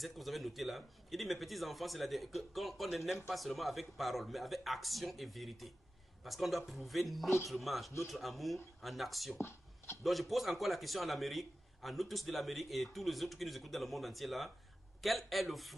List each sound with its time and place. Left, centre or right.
0.0 s a man's voice: centre
9.4 s a sound: left
10.0 s a man's voice: centre